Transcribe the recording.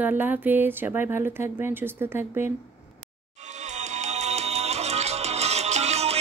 আল্লাহ হাফেজ, সবাই ভালো থাকবেন, সুস্থ থাকবেন।